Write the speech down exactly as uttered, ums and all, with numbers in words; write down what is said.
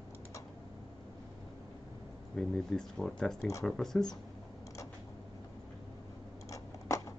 We need this for testing purposes.